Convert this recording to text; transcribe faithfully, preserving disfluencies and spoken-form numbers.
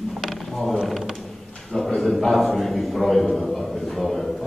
Malo za prezentaciju nekih proizvoda, pa te zove.